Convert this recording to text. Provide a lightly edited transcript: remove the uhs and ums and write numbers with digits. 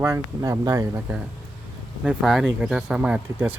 วางน้ำได้ แล้วก็ในฝานี่ก็จะสามารถที่จะ